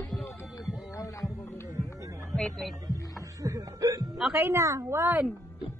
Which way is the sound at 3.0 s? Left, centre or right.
Left.